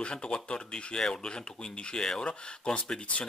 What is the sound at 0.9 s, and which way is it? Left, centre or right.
Speech, left.